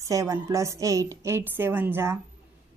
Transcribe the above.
7 plus 8, 8 7 za.